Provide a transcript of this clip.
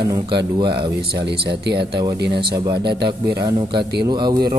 Anu kadua awi salisati atawa dina sabada takbir anu katilu awi.